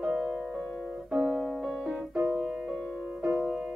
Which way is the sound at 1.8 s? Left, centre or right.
Centre.